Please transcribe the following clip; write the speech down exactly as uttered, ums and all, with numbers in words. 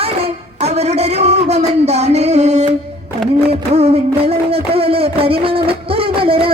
അവരുടെ രൂപമെന്താണ്? പനിനീർ പൂവിൻ ദളങ്ങൾ പോലെ പരിമളമൊത്തൊരു മലരാ.